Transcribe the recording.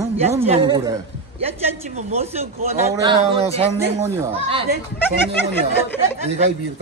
なんなのこれ。やっちゃんちももうすぐこうなった。俺は3年後には、3年後にはでかいビール。